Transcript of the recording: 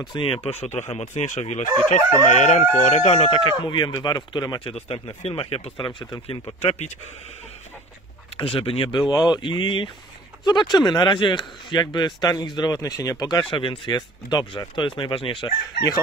Wzmocnienie poszło trochę mocniejsze w ilości czosnku, majeranku, oregano, tak jak mówiłem, wywarów, które macie dostępne w filmach. Ja postaram się ten film podczepić, żeby nie było i zobaczymy. Na razie jakby stan ich zdrowotny się nie pogarsza, więc jest dobrze. To jest najważniejsze. Niech